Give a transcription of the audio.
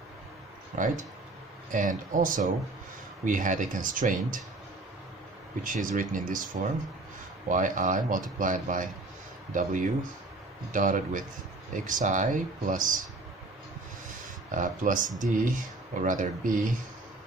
right? And also we had a constraint which is written in this form, yi multiplied by w dotted with xi plus d, or rather b,